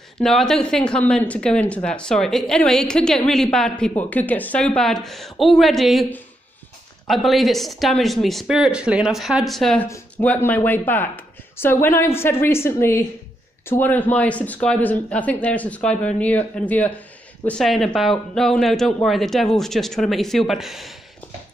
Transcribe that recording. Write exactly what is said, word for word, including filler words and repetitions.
No, I don't think I'm meant to go into that. Sorry. It, anyway, it could get really bad, people. It could get so bad. Already, I believe it's damaged me spiritually, and I've had to work my way back. So when I said recently to one of my subscribers, and I think they're a subscriber and, and viewer, was saying about, no, no, don't worry, the devil's just trying to make you feel bad.